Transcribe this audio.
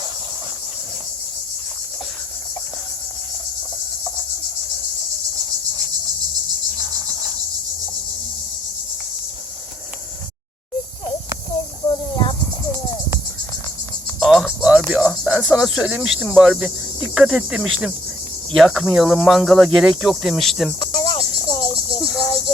Siz bunu yaptınız. Ah Barbie ah, ben sana söylemiştim Barbie. Dikkat et demiştim. Yakmayalım, mangala gerek yok demiştim. Evet Seydi.